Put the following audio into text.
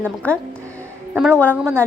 നമ്മൾ ഉറങ്ങുമ്പോൾ.